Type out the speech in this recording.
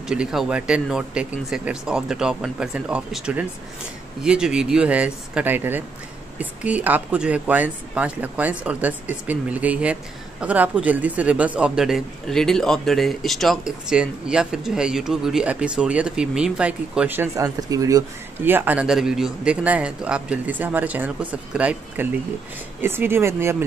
जो लिखा हुआ है 10 note taking secrets of the top 1% of students, ये जो वीडियो है इसका टाइटल है। इसकी आपको जो है कॉइन्स 5 लाख कॉइन्स और 10 स्पिन मिल गई है। अगर आपको जल्दी से rebus of the day, riddle of the day, stock exchange या फिर जो है YouTube video episode या तो फिर मीम फाई की क्वेश्चंस आंसर की वीडियो या अनदर वीडियो देखना है तो आप जल्दी से हमारे चैनल को सब्सक्राइब कर लीजिए। इस वीडियो में इतनी। अब।